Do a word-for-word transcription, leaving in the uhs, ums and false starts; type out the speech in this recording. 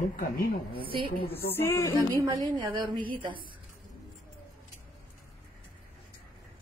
Un camino, Sí, como que todos sí, la misma línea de hormiguitas.